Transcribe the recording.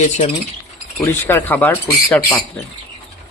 দিয়েছি আমি পরিষ্কার খাবার পরিষ্কার পাত্রে।